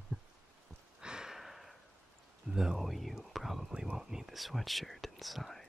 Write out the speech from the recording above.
Though you probably won't need the sweatshirt inside.